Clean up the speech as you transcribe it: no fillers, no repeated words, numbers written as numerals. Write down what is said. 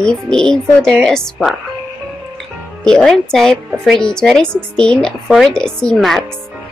Leave the info there as well. The oil type for the 2016 Ford C-Max.